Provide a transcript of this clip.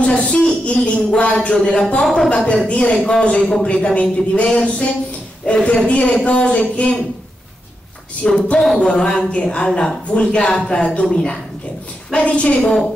Usa sì il linguaggio della pop, ma per dire cose completamente diverse, per dire cose che si oppongono anche alla vulgata dominante. Ma dicevo,